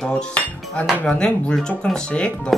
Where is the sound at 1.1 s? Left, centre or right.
Centre.